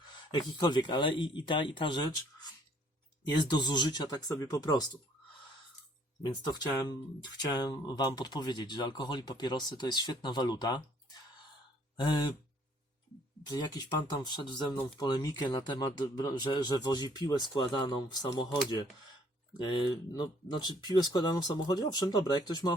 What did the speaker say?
Jakichkolwiek, ale i ta rzecz jest do zużycia tak sobie po prostu. Więc to chciałem wam podpowiedzieć, że alkohol i papierosy to jest świetna waluta. Jakiś pan tam wszedł ze mną w polemikę na temat, że wozi piłę składaną w samochodzie. No, znaczy piłę składaną w samochodzie, owszem, dobra, jak ktoś ma